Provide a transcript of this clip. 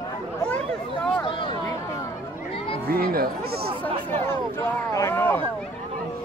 Venus. Oh, wow. I know.